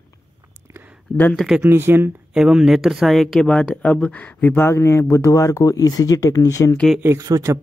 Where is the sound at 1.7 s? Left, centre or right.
Right.